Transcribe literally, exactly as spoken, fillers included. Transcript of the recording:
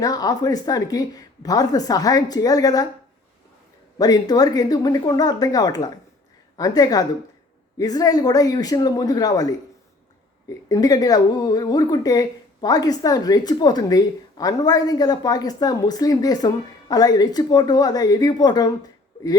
ఆఫ్ఘనిస్తాన్కి భారత సహాయం చేయాలి కదా. మరి ఇంతవరకు ఎందుకు ముందుకుండా అర్థం కావట్లా. అంతేకాదు, ఇజ్రాయెల్ కూడా ఈ విషయంలో ముందుకు రావాలి. ఎందుకంటే ఇలా ఊ ఊరుకుంటే పాకిస్తాన్ రెచ్చిపోతుంది. అణ్వాయుధం గల పాకిస్తాన్ ముస్లిం దేశం అలా రెచ్చిపోవటం, అలా ఎదిగిపోవటం.